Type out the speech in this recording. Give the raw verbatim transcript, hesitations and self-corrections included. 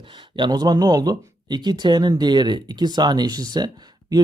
Yani o zaman ne oldu? iki t'nin değeri iki saniye eşitse bir.